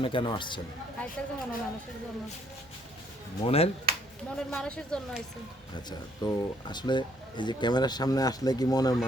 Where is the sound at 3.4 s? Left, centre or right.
Left.